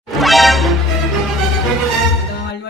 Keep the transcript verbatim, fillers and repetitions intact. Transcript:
Ito.